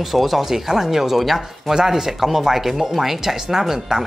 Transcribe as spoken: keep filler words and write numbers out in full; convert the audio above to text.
Số rò rỉ khá là nhiều rồi nhá. Ngoài ra thì sẽ có một vài cái mẫu máy chạy Snapdragon tám.